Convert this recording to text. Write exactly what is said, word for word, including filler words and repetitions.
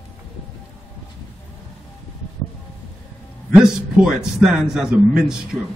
This poet stands as a minstrel.